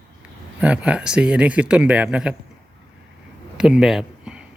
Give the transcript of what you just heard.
หน้าพระสีอันนี้คือต้นแบบนะครับ ต้นแบบ